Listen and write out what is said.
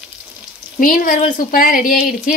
மீன் வறுவல் சூப்பராக ரெடி ஆகிடுச்சு.